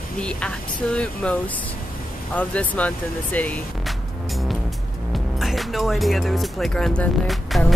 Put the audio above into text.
The absolute most of this month in the city. I had no idea there was a playground down there.